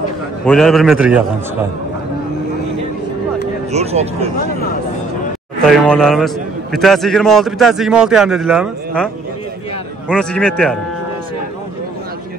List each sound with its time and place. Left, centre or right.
0.5 s a man's voice: centre
3.7 s speech: centre
5.7 s a man's voice: centre